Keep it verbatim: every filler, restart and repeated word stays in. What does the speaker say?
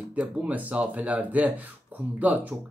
Bu mesafelerde kumda çok